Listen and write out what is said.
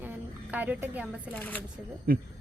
ഞാൻ കാര്യവട്ടം ക്യാമ്പസിലാണ് പഠിച്ചത്.